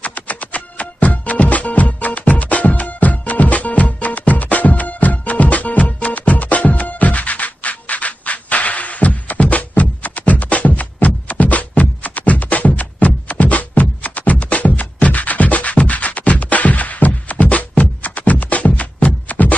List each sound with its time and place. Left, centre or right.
0.0 s music: left